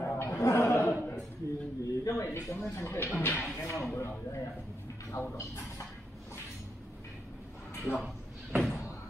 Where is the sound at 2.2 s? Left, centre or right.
Left.